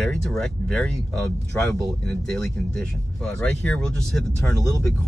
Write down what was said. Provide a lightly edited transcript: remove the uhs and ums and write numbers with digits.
Very direct, very drivable in a daily condition. But right here, we'll just hit the turn a little bit.